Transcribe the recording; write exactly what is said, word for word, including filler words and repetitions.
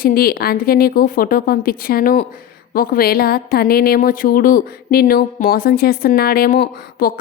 అందుకే నీకు ఫోటో పంపించాను. ఒకవేళ తనేనేమో చూడు, నిన్ను మోసం చేస్తున్నాడేమో. ఒక్క.